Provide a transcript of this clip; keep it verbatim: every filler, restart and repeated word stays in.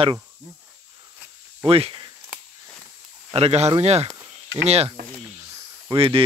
Gaharu. Wih. Ada gaharunya. Ini ya. Wih, di.